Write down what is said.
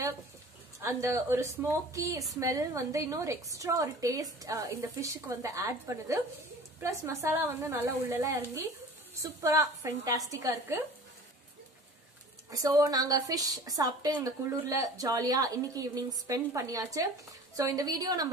அந்த ஒரு smoky smell வந்து இன்னொரு எக்ஸ்ட்ரா ஒரு டேஸ்ட் இந்த ஃபிஷ்ஷுக்கு வந்து ஆட் பண்ணுது. ப்ளஸ் மசாலா வந்து நல்லா உள்ளெல்லாம் இறங்கி சூப்பரா ஃபென்டாஸ்டிக்கா இருக்கு. ஸோ நாங்கள் ஃபிஷ் சாப்பிட்டு இந்த குளிர்ல ஜாலியா இன்னைக்கு ஈவினிங் ஸ்பெண்ட் பண்ணியாச்சு. ஸோ இந்த வீடியோ நம்ம